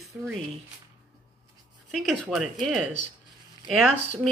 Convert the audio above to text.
3, I think is what it is. Asked me.